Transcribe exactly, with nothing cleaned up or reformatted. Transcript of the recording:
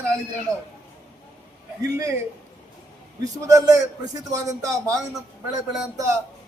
ಆಳಿದ್ರೆ ನಾವು ಇಲ್ಲಿ ವಿಶ್ವದಲ್ಲೇ ಪ್ರಸಿದ್ಧವಾದಂಥ ಮಾವಿನ ಬೆಳೆ ಬೆಳೆ ಅಂತ.